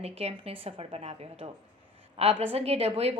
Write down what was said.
અને કેમ્પને સફળ બનાવ્યો હતો. આ પ્રસંગે ડભોઈ.